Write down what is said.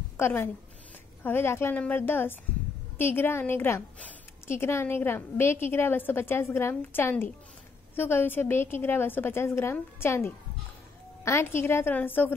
કરવાની. હવે દાખલા નંબર 10, કિગ્રા અને ગ્રામ. કિગ્રા અને ગ્રામ. 2 કિગ્રા 250 ગ્રામ ચાંદી. શું કહ્યું છે? 2 કિગ્રા 250 ગ્રામ ચાંદી. 8 કિગ્રા 300.